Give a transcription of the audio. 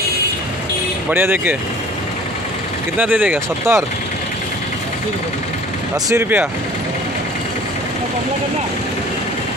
बढ़िया देख के। कितना दे देगा? 70, 80 रुपया।